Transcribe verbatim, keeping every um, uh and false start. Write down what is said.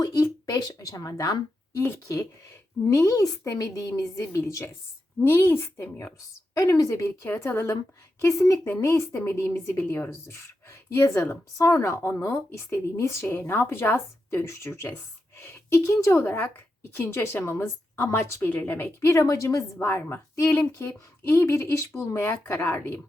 Bu ilk beş aşamadan ilki, neyi istemediğimizi bileceğiz. Neyi istemiyoruz? Önümüze bir kağıt alalım. Kesinlikle ne istemediğimizi biliyoruzdur. Yazalım. Sonra onu istediğimiz şeye ne yapacağız? Dönüştüreceğiz. İkinci olarak ikinci aşamamız amaç belirlemek. Bir amacımız var mı? Diyelim ki iyi bir iş bulmaya kararlıyım.